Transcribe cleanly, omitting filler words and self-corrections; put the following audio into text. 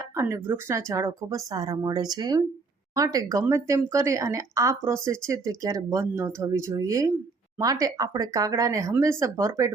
અને વૃક્ષના ઝાડો ખૂબ જ સારા મળે છે. માટે ગમે તેમ કરી અને આ પ્રોસેસ છે તે ક્યારે બંધ ન થવી જોઈએ. માટે આપણે કાગડાને હંમેશા ભરપેટ.